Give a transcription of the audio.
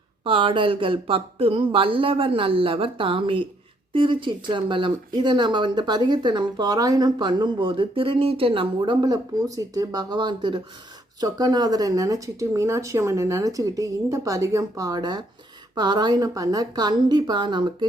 பாடல்கள் 10 வல்லவர் நல்லவர் தாமே. திருச்சிற்றம்பலம். இதை நம்ம இந்த பதிகத்தை நம்ம பாராயணம் பண்ணும்போது திருநீற்றை நம்ம உடம்புல பூசிட்டு பகவான் திரு சொக்கநாதரை நினச்சிட்டு மீனாட்சி அம்மனை நினச்சிக்கிட்டு இந்த பதிகம் பாராயணம் பண்ண கண்டிப்பாக நமக்கு